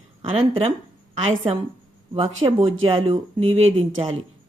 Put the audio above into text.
అనంతరం ఆయసం, వక్షభోజ్యాలు నివేదించాలి.